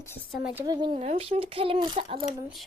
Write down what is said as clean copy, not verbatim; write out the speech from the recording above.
Çizsem acaba bilmiyorum. Şimdi kalemimizi alalım.